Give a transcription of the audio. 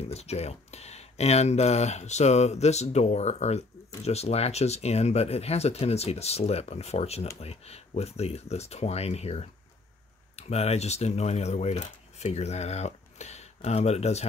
This jail. And so this door just latches in, but it has a tendency to slip, unfortunately, with this twine here. But I just didn't know any other way to figure that out. But it does have